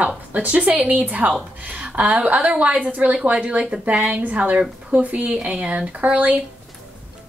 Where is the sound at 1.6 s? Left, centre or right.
Right.